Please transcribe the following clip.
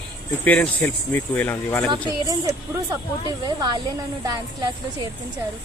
మీ parents help మీకు ఎలా ఉంది వాళ్ళ గురించి? మా పేరెంట్స్ ఎప్పుడూ సపోర్టివ్, వాళ్ళే నన్ను డాన్స్ క్లాస్లో చేర్పించారు.